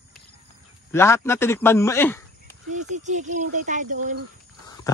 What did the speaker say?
Lahat na tinikman mo eh. Si Chiki, hintay tayo doon.